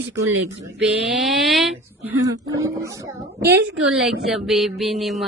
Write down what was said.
Kulegs, be. Yes, kulegs sa baby ni.